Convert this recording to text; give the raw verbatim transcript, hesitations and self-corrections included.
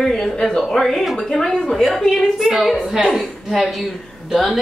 As an R N, but can I use my L P N experience? So have you have you done